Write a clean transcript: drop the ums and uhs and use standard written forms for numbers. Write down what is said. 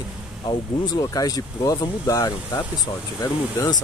Alguns locais de prova mudaram, tá, pessoal? Tiveram mudança.